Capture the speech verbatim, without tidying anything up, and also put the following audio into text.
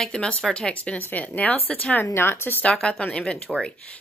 Make the most of our tax benefit. Now's the time not to stock up on inventory.